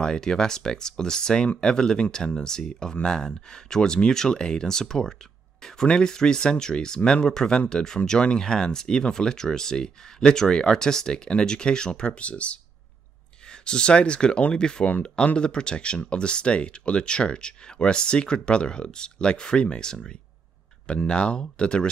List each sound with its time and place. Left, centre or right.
0.0 s speech: centre